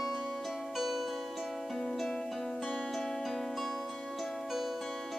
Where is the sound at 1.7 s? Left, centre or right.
Centre.